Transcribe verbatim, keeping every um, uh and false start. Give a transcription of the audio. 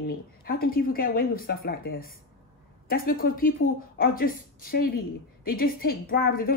Me. How can people get away with stuff like this? That's because people are just shady. They just take bribes. They don't.